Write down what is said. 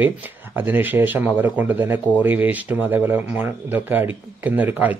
അതിനുശേഷം അവരെ കൊണ്ട് തന്നെ കോറി വേസ്റ്റും അതേപോലെ ഇതൊക്കെ അടിക്കുന്ന ഒരു കാഴ്ച.